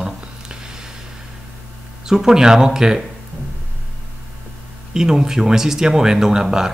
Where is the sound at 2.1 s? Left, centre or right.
Centre.